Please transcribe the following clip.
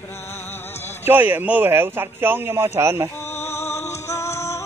ចុយមើលហែវសត្វខ្យងខ្ញុំមកច្រើនមែន។